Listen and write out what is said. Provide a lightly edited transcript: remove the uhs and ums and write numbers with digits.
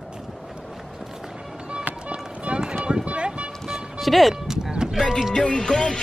She did. Back again, gone.